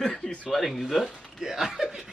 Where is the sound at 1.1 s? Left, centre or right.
Centre.